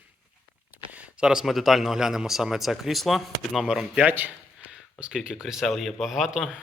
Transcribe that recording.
Зараз ми детально оглянемо саме це крісло під номером 5, оскільки крісел є багато.